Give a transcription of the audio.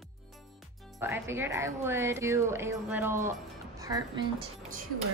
I figured I would do a little apartment tour.